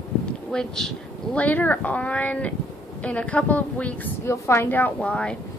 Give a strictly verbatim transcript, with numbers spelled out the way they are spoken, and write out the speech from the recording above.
Which later on in a couple of weeks you'll find out why.